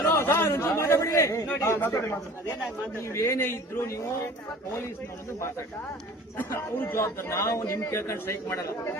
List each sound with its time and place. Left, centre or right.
0.0 s a sound: left
1.5 s a man's voice: left
6.7 s a man's voice: left